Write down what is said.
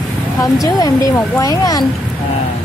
Hôm trước em đi một quán anh.